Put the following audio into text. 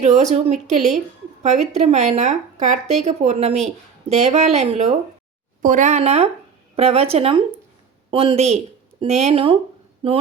రోజు మిక్కిలి పవిత్రమైన కార్తీక పౌర్ణమి. దేవాలయంలో పురాణ ప్రవచనం ఉంది. నేను.